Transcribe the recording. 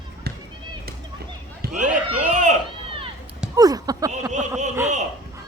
Good, good. 좋아, 좋아, 좋아, 좋아.